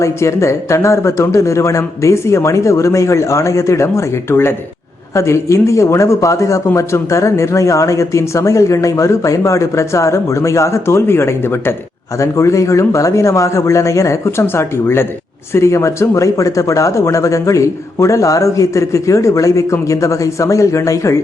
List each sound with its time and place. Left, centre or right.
0.0 s speech: left